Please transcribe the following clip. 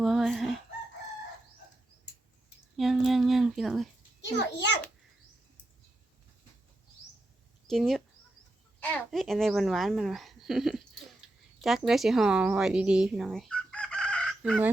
ไว้ให้ ยังพี่น้องเอ้ย กินหมดเอียง กินเยอะ อ้าว เฮ้ยอะไรหวานๆมันวะ จักได้สิห่อไว้ดีๆพี่น้องเอ้ย มันเหมือน